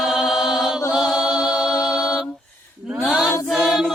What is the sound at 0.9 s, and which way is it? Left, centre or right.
Music, centre.